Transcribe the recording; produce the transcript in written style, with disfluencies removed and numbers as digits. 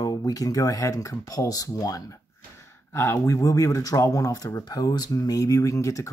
We can go ahead and compulse 1. We will be able to draw 1 off the Riposte. Maybe we can get to